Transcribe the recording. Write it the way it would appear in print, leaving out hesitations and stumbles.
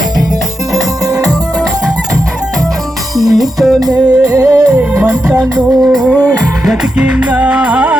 నీతోనే మంటను బ్రతికినా.